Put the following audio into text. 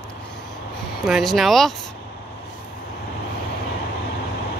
Mine is now off.